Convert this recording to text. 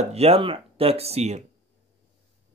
جمع تكسير.